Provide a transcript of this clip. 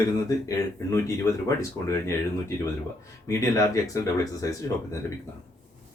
വരുന്നത് 820 രൂപ. ഡിസ്കൗണ്ട് കഴിഞ്ഞ് 720 രൂപ. Medium, large, XL, double XL size ഷോപ്പിൽ നിന്ന് ലഭിക്കുന്നതാണ്.